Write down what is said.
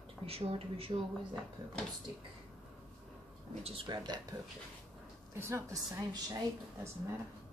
To be sure, where's that purple stick? Let me just grab that purple. It's not the same shade, but it doesn't matter.